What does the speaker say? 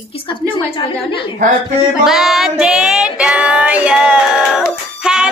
किसका अपने मोबाइल से बजाओ ना। Happy birthday to you.